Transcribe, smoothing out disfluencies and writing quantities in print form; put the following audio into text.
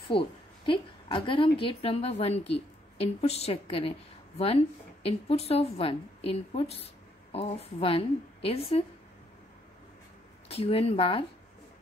4। ठीक, अगर हम गेट नंबर 1 की इनपुट्स चेक करें, 1 inputs of 1 is Qn bar।